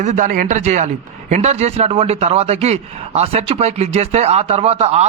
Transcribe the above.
దాన్ని ఎంటర్ చేయాలి. ఎంటర్ చేసినటువంటి తర్వాతకి ఆ సెర్చ్ పై క్లిక్ చేస్తే ఆ తర్వాత.